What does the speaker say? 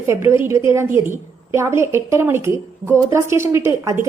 ഫെബ്രുവരി 27-ാം തീയതി രാവിലെ 8:30 മണിക്ക് ഗോദ്ര സ്റ്റേഷൻ വിട്ട് അധിക